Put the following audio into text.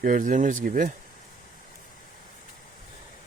Gördüğünüz gibi.